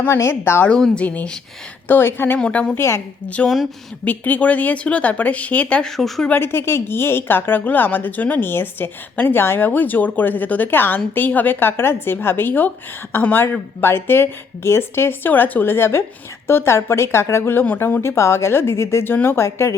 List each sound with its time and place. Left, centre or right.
0.0 s speech: left
0.7 s speech: centre
1.9 s a woman's voice: left
2.5 s speech: left
2.7 s speech: left
3.2 s speech: left
5.8 s speech: centre
6.3 s a woman's voice: left
15.3 s a woman's voice: left
19.5 s speech: left